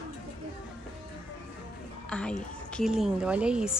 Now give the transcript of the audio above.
Ai, que lindo, olha isso.